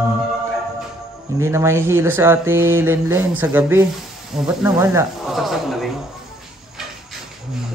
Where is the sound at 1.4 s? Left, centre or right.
Centre.